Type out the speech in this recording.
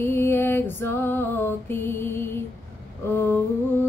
Exalt thee, O.